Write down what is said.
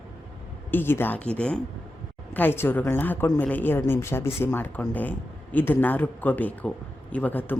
ಈಗಿದಾಗಿದೆ. ಕಾಯಿ ಚೂರುಗಳನ್ನ ಹಾಕೊಂಡ್ಮೇಲೆ 2 ನಿಮಿಷ ಬಿಸಿ ಮಾಡಿಕೊಂಡೆ. ಇದನ್ನು ರುಬ್ಕೋಬೇಕು. ಇವಾಗ ತುಂಬ.